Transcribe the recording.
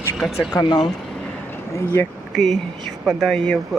Це канал, який впадає в